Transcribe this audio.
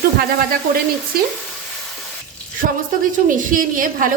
একটু ভাজা ভাজা করে নিচ্ছি। সমস্ত কিছু মিশিয়ে নিয়ে ভালো।